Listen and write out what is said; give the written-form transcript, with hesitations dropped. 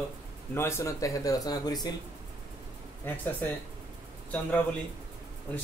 9 চনত তেখেতে ৰচনা কৰিছিল। নেক্সট আছে চন্দ্ৰাৱলী।